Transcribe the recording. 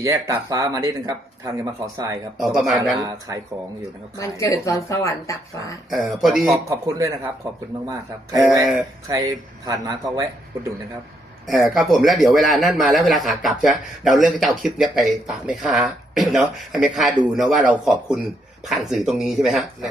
แยกตากฟ้ามานิดนึงครับ ทางจะมาเขาทรายครับ อ๋อประมาณนั้น ศาลาขายของอยู่นะครับ มันเกิดตอนสวรรค์ตักฟ้า พอดี ขอบคุณด้วยนะครับ ขอบคุณมากๆครับ ใครแวะใครผ่านมาก็แวะอุดหนุนนะครับ ครับผมแล้วเดี๋ยวเวลานั่นมาแล้วเวลาขากลับใช่ไหมเราเลือกจะเอาคลิปเนี้ยไปฝากแม่ค้า เนาะให้แม่ค้าดูเนาะว่าเราขอบคุณผ่านสื่อตรงนี้ใช่ไหมฮะ